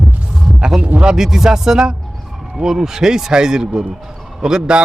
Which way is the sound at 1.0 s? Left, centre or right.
Centre.